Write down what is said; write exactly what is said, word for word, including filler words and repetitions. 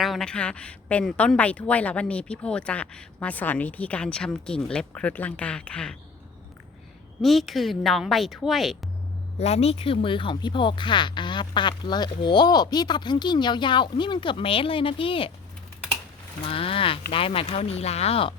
เรานะคะ เป็นต้นใบถ้วยแล้ววันนี้พี่โพจะมาสอนวิธีการชำกิ่งเล็บครุฑลังกาค่ะ นี่คือน้องใบถ้วย และนี่คือมือของพี่โพค่ะอ่าตัดเลย โอ้โห พี่ตัดทั้งกิ่งยาวๆ นี่มันเกือบเมตรเลยนะพี่ มาได้มาเท่านี้แล้ว